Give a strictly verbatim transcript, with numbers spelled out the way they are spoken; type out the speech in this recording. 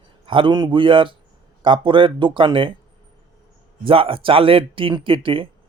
হারুন ভুইয়ার কাপড়ের দোকানে যা চালের টিন কেটে।